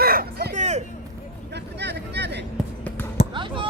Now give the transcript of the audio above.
3대1. 끝내야 돼, 끝내야 돼.